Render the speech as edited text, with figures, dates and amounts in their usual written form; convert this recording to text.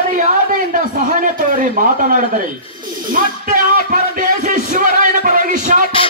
ಮರ್ಯಾದೆಯಿಂದ ಸಹನೆ ತೋರಿ ಮಾತನಾಡಿದರೆ ಮತ್ತೆ ಆ ಪರದೇಶಿ ಶಿವರಾಯನ ಪರವಾಗಿ ಶಾಪ.